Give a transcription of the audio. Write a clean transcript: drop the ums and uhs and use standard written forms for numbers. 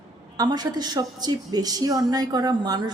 আমার সাথে সবচেয়ে বেশি অন্যায় করা মানুষ।